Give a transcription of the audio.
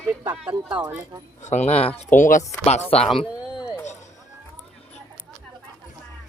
ไปปักกันต่อนะคะ ข้างหน้า ผมก็ปักสาม เลย